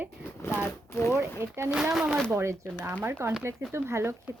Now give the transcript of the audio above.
তারপর এটা নিলাম আমার বরের জন্য। আমার কর্নফ্লেক্স একটু ভালো খেতে।